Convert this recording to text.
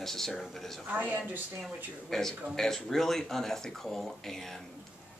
Necessarily, but as a whole. I understand where you're going. As really unethical and